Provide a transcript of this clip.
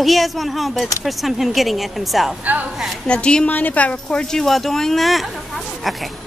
He has one home, but it's the first time him getting it himself. Oh, okay. Now, do you mind if I record you while doing that? Oh, no problem. Okay.